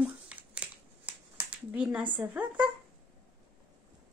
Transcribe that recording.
Bine se vede?